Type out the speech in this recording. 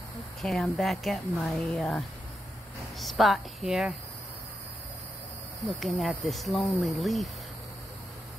Okay, I'm back at my spot here, looking at this lonely leaf.